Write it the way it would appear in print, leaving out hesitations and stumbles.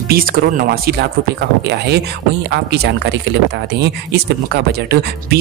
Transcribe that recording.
20 करोड़ 89 लाख रुपए का हो गया है। वहीं आपकी जानकारी के लिए बता दें, इस फिल्म का बजट 20